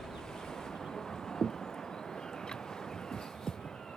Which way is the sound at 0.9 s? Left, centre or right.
Centre.